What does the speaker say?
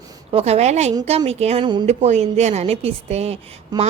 ఒకవేళ ఇంకా మీకు ఏమైనా ఉండిపోయింది అని అనిపిస్తే మా